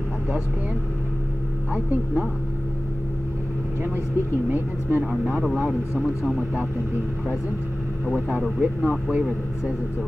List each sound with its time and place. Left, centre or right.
4.5 s speech: right
5.1 s speech: centre
8.3 s speech: centre